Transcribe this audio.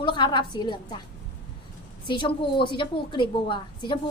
ลูกค้ารับสีเหลืองจ้ะ สีชมพู สีชมพูกลีบบัว สีชมพู